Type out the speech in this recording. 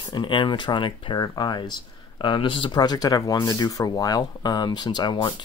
An animatronic pair of eyes. This is a project that I've wanted to do for a while, since I want